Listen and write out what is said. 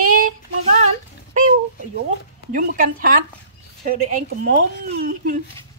មកបានពីវអាយុយំមកកាន់ឆាតធ្វើដូចឯងកំមុំ។